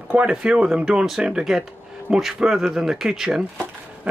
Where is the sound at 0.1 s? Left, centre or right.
Centre.